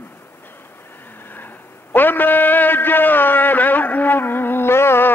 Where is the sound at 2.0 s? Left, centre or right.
Left.